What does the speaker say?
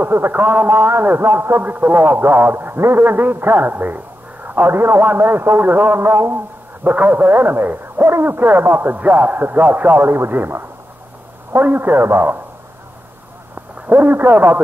Says the carnal mind is not subject to the law of God, neither indeed can it be. Do you know why many soldiers are unknown? Because their enemy. What do you care about the Japs that got shot at Iwo Jima? What do you care about them? What do you care about the